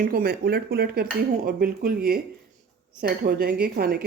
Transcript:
इनको मैं उलट पुलट करती हूँ और बिल्कुल ये सेट हो जाएंगे खाने के।